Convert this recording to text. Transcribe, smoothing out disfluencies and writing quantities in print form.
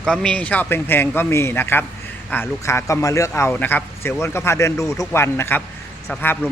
ก็มีชอบแพงๆก็มีนะครับ ลูกค้าก็มาเลือกเอานะครับเสี่ยอ้วนก็พาเดินดูทุกวันนะครับ สภาพ